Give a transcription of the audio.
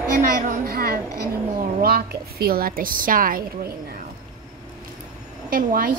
And I don't have any more rocket fuel at the side right now. And why?